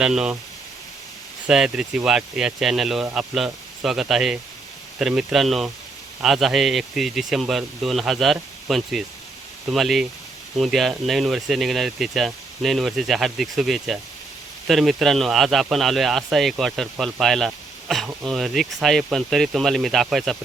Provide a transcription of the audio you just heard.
मित्रांनो, सह्याद्रीची वाट या चॅनलवर आपलं स्वागत आहे. तर मित्रांनो, आज आहे 31 डिसेंबर 2025. तुम्हाला उद्या नवीन वर्ष निघणार आहे, त्याच्या नवीन वर्षाच्या हार्दिक शुभेच्छा. तर मित्रांनो, आज आपण आलो आहे असा एक वॉटरफॉल पाहायला. रिक्स आहे, पण तरी तुम्हाला मी दाखवायचा.